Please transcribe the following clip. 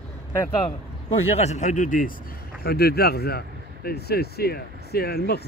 Ḥiqa, kulci ɣas lḥudud-ines. Lḥudud d aɣza. Si lmexzen.